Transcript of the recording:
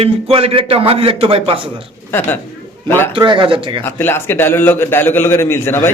কোয়ালিটির একটা মাদি দেখতো ভাই 5000, মাত্র 1000 টাকা। আর তাহলে আজকে ডায়লগের লোকের মিলছে না ভাই?